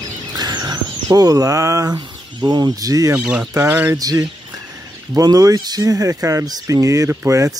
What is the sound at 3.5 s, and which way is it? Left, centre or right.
Speech, right.